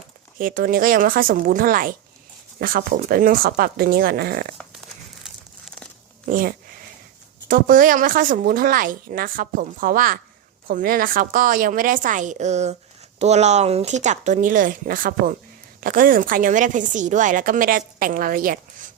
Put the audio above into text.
โอเคตัวนี้ก็ยังไม่ค่อยสมบูรณ์เท่าไหร่ นะครับผมแป๊บนึงขอปรับตัวนี้ก่อนนะฮะ นี่ฮะ ตัวปืนยังไม่ค่อยสมบูรณ์เท่าไหร่นะครับผมเพราะว่าผมเนี่ยนะครับก็ยังไม่ได้ใส่ตัวรองที่จับตัวนี้เลยนะครับผมแล้วก็ที่สำคัญยังไม่ได้เพ้นสีด้วย แล้วก็ไม่ได้แต่งรายละเอียด